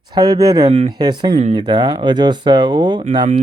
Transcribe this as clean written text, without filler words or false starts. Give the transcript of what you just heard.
살별은 해성입니다. 어조사우.